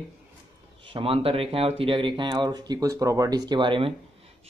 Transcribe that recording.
समांतर रेखाएं और तिर्यक रेखाएं और उसकी कुछ प्रॉपर्टीज़ के बारे में।